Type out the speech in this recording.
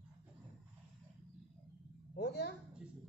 हो गया?